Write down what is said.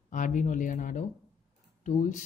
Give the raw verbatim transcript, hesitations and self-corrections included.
Arduino Leonardo, tools.